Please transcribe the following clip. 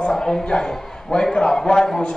สักองค์ใหญ่ไว้กราบไหว้บูชา